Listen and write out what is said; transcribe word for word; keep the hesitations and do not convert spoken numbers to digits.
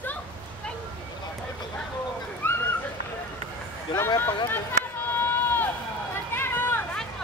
Yo la voy a pagar.